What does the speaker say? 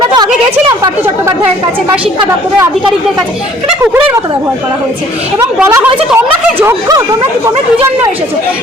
তো আগে গেছিলাম পার্থ চট্টোপাধ্যায়ের কাছে বা শিক্ষা দপ্তরের আধিকারিকদের কাছে, সেটা কুকুরের মতো ব্যবহার করা হয়েছে এবং বলা হয়েছে তোমরা কি যোগ্য, তোমরা কি জন্য এসেছো।